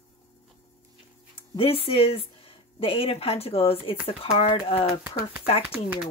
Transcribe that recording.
This is the Eight of Pentacles. It's the card of perfecting your